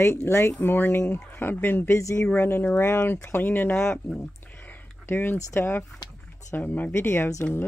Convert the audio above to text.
Late, late morning. I've been busy running around, cleaning up and doing stuff. So my video's a little